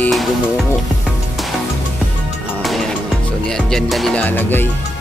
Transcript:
Gumuho. Ayan. So, dyan lang nilalagay.